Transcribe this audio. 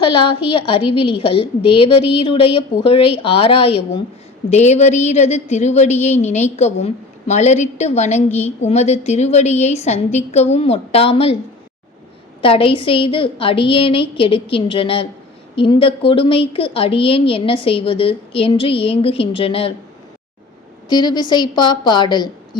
களாகிய அறிவிலிகள் தேவரீருடைய புகழை ஆராயவும் தேவரீரது திருவடியை நினைக்கவும் மலரிட்டு வணங்கி உமது திருவடியைச் சந்திக்கவும் ஒட்டாமல் தடை செய்து அடியேனைக் கெடுக்கின்றனர். இந்தக் கொடுமைக்கு அடியேன் என்ன செய்வது? என்று ஏங்குகின்றனர். திருவிசைப்பா பாடல்.